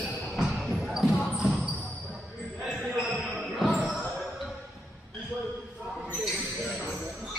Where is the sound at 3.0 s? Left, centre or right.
Centre.